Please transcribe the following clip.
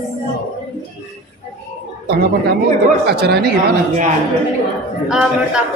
Tanggapan kamu untuk acara ini gimana? Menurut aku.